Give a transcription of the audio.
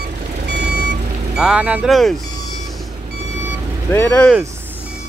Kanan terus. Terus.